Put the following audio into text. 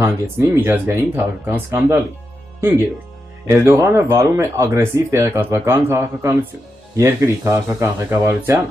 Կհանգեցնի միջազգային քաղաքական սկանդալի։ Հինգերորդ։ Էրդողանը վարում է ագրեսիվ տեղեկատվական քաղաքականություն։ Երկրի քաղաքական ղեկավարության։